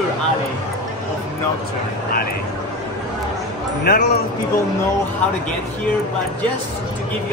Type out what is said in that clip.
Alley of Knockturn Alley. Not a lot of people know how to get here, but just to give you